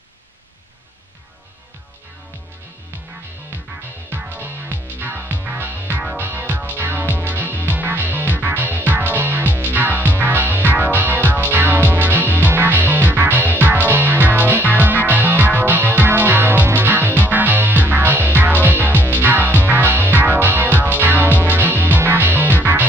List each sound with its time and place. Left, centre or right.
4.2 s music: right